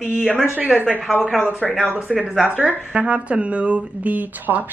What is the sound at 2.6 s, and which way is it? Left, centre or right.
Speech, right.